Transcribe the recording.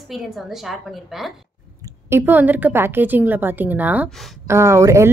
எக்ஸ்பீரியன்ஸை வந்து ஷேர் பண்ணியிருப்பேன். இப்போ வந்திருக்க பேக்கேஜிங்கில் பார்த்தீங்கன்னா ஒரு